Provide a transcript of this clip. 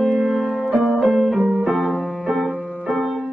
(no speech)